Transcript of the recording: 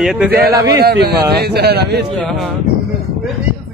Y este sí es la víctima. Sí, esa es la víctima.